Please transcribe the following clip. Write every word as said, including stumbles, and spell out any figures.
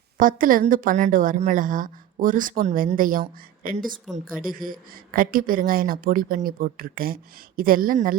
பத்துலேருந்து பன்னெண்டு வரமிளகா, ஒரு ஸ்பூன் வெந்தயம், ரெண்டு ஸ்பூன் கடுகு, கட்டி பெருங்காயம் நான் பொடி பண்ணி போட்டிருக்கேன். இதெல்லாம் நல்லா.